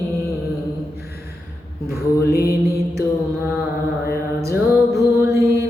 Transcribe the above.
ভুলিনি তোমায় আজও ভুলিনি।